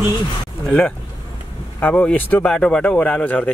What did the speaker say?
ल अब यस्तो बाटोबाट ओह्रालो झर्दै।